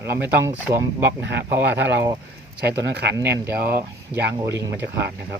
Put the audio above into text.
เราไม่ต้องสวมบล็อกนะฮะเพราะว่าถ้าเราใช้ตัวนั้นขันแน่นเดี๋ยวยางโอริงมันจะขาดนะครับ